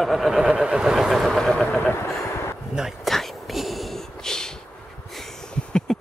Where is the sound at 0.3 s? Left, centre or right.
Centre.